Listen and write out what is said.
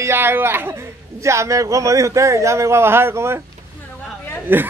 Ya me, ¿cómo dijo usted? Ya me voy a bajar, ¿cómo es? Me lo voy a pillar.